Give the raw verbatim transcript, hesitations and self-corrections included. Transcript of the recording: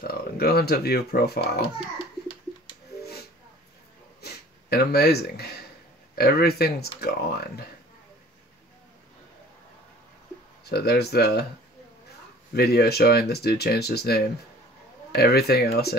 So go into view profile, and amazing, everything's gone. So there's the video showing this dude changed his name. Everything else.